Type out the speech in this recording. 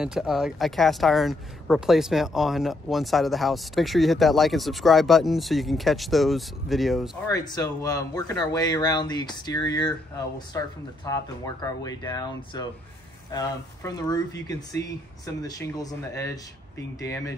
A cast iron replacement on one side of the house. Make sure you hit that like and subscribe button so you can catch those videos. All right, so working our way around the exterior, we'll start from the top and work our way down. So from the roof, you can see some of the shingles on the edge being damaged.